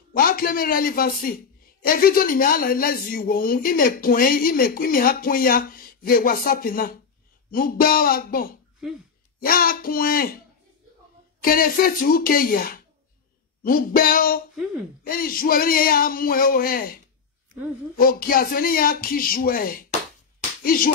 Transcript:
Wa claim relevancy. E video ni mẹ analyze you wo, imẹ kun, imẹ a kun ya ghe WhatsApp na. Ne u gbe ọvba agbọn. Ya kun. Kere Faith u ke ya. Ne u gbe o. Vbene iyuẹ, vbene ya mu ẹ o hẹ. Ogiazi vbene ya ki iyuẹ. Iyuẹ.